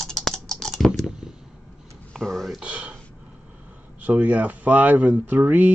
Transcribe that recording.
All right. So we got 5 and 3.